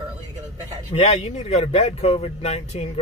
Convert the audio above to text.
Early to go to bed. Yeah, you need to go to bed, COVID-19.